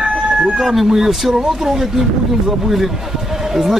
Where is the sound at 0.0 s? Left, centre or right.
Right.